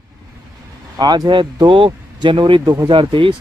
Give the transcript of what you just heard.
आज है 2 जनवरी 2023।